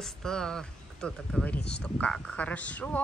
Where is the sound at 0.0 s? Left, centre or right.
Centre.